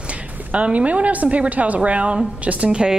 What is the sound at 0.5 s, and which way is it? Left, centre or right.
Speech, right.